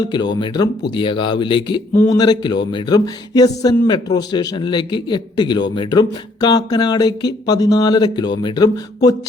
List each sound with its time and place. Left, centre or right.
0.0 s speech: centre